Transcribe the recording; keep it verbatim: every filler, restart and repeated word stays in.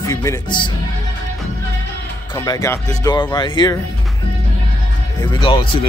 Few minutes. Come back out this door right here. Here we go to the